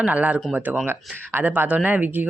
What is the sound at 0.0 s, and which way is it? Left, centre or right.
Speech, right.